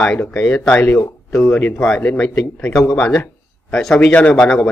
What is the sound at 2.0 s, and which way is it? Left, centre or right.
A man's voice, left.